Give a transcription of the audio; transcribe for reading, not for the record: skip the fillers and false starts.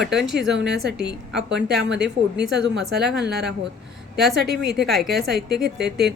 मटण शिजवण्यासाठी आपण त्यामध्ये फोडणीचा जो मसाला घालणार आहोत त्यासाठी मी इथे काय काय साहित्य घेतले ते.